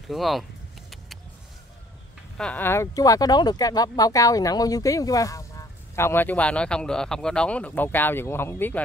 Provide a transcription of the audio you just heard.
Đúng không? Chú ba có đoán được bao cao thì nặng bao nhiêu ký không chú ba? Không, chú ba nói không được, không có đoán được bao cao gì cũng không biết là.